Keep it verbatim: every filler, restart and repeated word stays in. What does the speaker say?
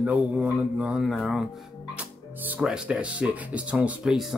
No one now. Scratch that shit. It's Tone Space.